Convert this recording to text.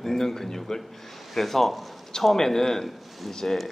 웃는 근육을. 그래서 처음에는 이제